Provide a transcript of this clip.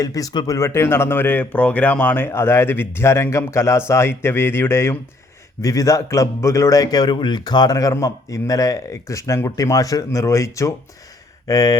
LP school പുൽവെട്ടയിൽ നടന്ന ഒരു പ്രോഗ്രാമാണ്. അതായത് വിദ്യാരംഗം കലാസാഹിത്യവേദിയുടെയും വിവിധ ക്ലബ്ബുകളുടെയൊക്കെ ഒരു ഉദ്ഘാടന കർമ്മം ഇന്നലെ കൃഷ്ണൻകുട്ടി മാഷ് നിർവഹിച്ചു.